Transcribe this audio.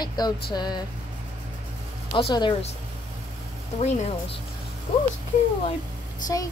Go to. Also, there was 3 mills. Who's kill? I say.